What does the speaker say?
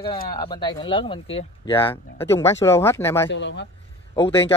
Ở bên đây thì nó lớn hơn bên kia. Dạ. Nói chung bán solo hết anh em ơi. Solo hết. Ưu tiên cho.